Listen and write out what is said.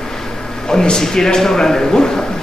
O ni siquiera esta obra de Burckhardt.